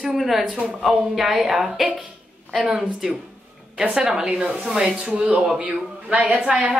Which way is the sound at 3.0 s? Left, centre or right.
Centre.